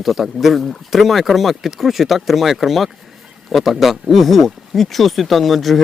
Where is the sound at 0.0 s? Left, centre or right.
Centre.